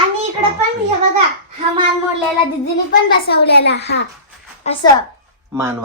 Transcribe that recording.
आणि इकडं पण हे बघा, हा मान मोडलेला दीदीने पण बसवलेला हा असं. मान.